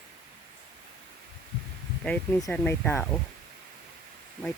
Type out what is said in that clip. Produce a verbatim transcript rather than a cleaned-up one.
Kahit minsan may tao. May